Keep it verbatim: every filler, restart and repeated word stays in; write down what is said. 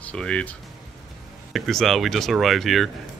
Sweet. Check this out, we just arrived here.